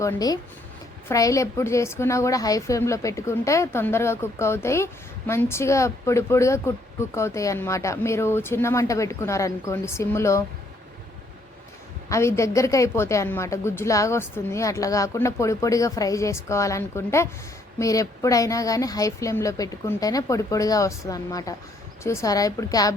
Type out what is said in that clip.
ఫ్రైలు ఎప్పుడు చేసుకున్నా కూడా హై ఫ్లేమ్లో పెట్టుకుంటే తొందరగా కుక్ అవుతాయి, మంచిగా పొడి పొడిగా కుక్ అవుతాయి అన్నమాట. మీరు చిన్న మంట పెట్టుకున్నారనుకోండి సిమ్లో, అవి దగ్గరికి అయిపోతాయి అన్నమాట, గుజ్జులాగా వస్తుంది. అట్లా కాకుండా పొడి పొడిగా ఫ్రై చేసుకోవాలనుకుంటే మీరు ఎప్పుడైనా కానీ హై ఫ్లేమ్లో పెట్టుకుంటేనే పొడి పొడిగా వస్తుంది అన్నమాట. చూసారా, ఇప్పుడు.